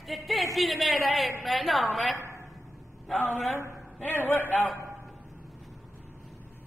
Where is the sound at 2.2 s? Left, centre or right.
Right.